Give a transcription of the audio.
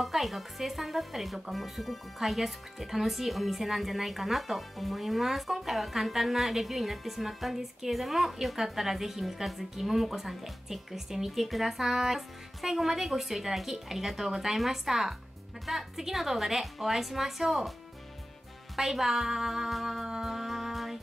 若い学生さんだったりとかもすごく買いやすくて楽しいお店なんじゃないかなと思います。今回は簡単なレビューになってしまったんですけれども、よかったらぜひ三日月ももこさんでチェックしてみてください。最後までご視聴いただきありがとうございました。また次の動画でお会いしましょう。バイバーイ。